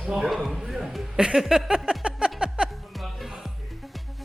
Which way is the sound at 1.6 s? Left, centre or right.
Centre.